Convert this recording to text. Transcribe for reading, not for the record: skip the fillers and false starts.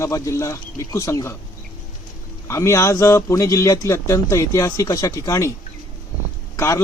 औरंगाबाद जिल्हा भिक्खू संघ. आम्ही आज पुणे जिल्ह्यातील अत्यंत ऐतिहासिक अशा ठिकाणी कार्ला.